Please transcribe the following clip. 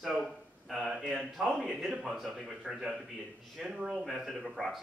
So, and Ptolemy had hit upon something which turns out to be a general method of approximation.